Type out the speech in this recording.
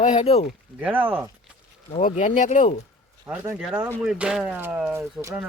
હવે હેડો. ઘેર આવો. હવે ઘેર નીકળ્યો. હા, તમે ઘેર આવો, હું એક છોકરાને.